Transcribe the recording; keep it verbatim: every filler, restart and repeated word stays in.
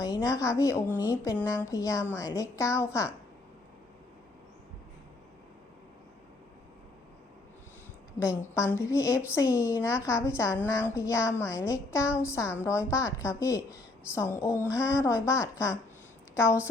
นะคะพี่องค์นี้เป็นนางพญาหมายเลขเก้าค่ะ แบ่งปันพี่พี่ FC นะคะพี่จ๋านางพญาหมายเลขเก้า สามร้อยบาทค่ะพี่สององค์ห้าร้อยบาทค่ะ เก่า